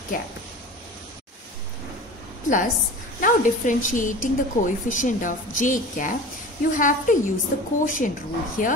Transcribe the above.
Cap. Plus, now differentiating the coefficient of j cap, you have to use the quotient rule here.